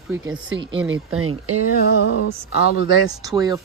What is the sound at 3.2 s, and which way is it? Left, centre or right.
Speech, centre.